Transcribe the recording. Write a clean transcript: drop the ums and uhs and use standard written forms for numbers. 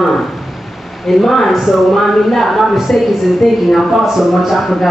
In mind, so mind me not, my mistake is in thinking I thought so much I forgot.